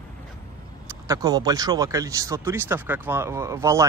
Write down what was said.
Такого большого количества туристов, как в Алании.